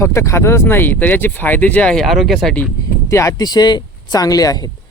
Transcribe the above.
फक्त खातातच नाही, तर याचे फायदे जे आहे आरोग्यासाठी ते अतिशय चांगले आहेत.